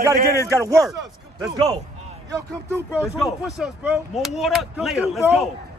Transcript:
Got to get it. It's got to work. Let's go. Yo, come through, bro. Let's go. Push-ups, bro. More water later. Come through, bro. Let's go.